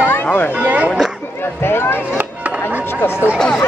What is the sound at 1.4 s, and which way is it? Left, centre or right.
Speech, left.